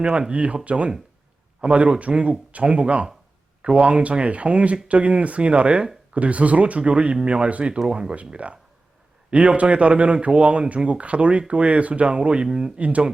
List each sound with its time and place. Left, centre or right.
0.0 s speech: right
8.3 s speech: right